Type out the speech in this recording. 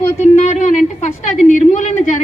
పోతున్నారు అని అంటే ఫస్ట్ అది నిర్మూలన.